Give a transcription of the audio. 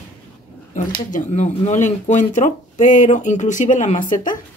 Ahorita ya no la encuentro, pero inclusive la maceta.